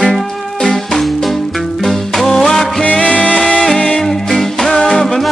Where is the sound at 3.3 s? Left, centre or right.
Centre.